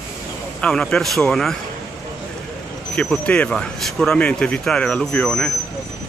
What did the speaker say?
A una persona che poteva sicuramente evitare l'alluvione.